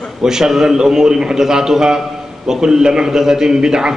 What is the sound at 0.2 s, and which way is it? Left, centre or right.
A man's voice, centre.